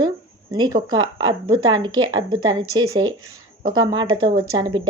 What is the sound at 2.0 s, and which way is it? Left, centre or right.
Speech, right.